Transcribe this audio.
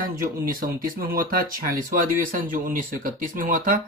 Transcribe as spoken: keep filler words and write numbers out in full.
जो उन्नीस सौ उनतीस में हुआ था, छियालीसवां अधिवेशन जो उन्नीस सौ इकतीस में हुआ था।